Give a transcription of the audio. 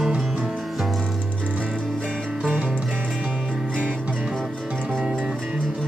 (no speech)